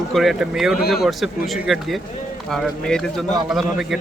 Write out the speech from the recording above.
করে একটা মেয়েও ঢুকে পড়ছে পুরুষের গেট দিয়ে, আর মেয়েদের জন্য আলাদাভাবে গেট।